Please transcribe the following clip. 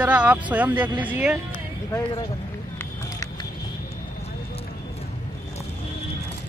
जरा आप स्वयं देख लीजिए, दिखाइए जरा।